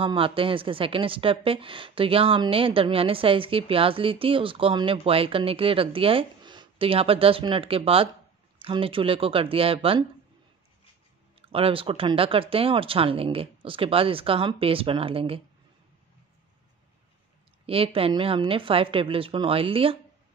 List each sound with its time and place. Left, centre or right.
0.0 s a woman's voice: right
11.5 s a woman's voice: right
17.6 s a woman's voice: right